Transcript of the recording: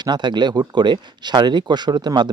না থাকলে হুট করে শারীরিক কসরতের মাধ্যমে।